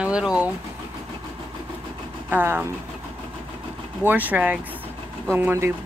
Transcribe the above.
Little wash rags. I'm going to do